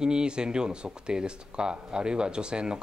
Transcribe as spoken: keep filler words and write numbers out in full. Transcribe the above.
に線量の測定ですとか、あるいは除染の。